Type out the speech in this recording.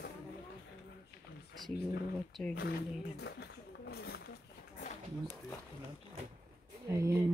Siguro water lily yan. Ayan.